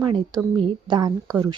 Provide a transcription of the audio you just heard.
तुम्ही दान करू.